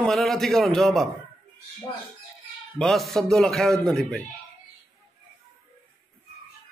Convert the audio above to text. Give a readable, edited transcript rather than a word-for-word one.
મને નથી કરવાનો, જવાબ આપ. બસ શબ્દો લખાયો જ નથી ભાઈ.